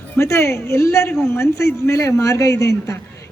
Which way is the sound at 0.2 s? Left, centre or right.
Left.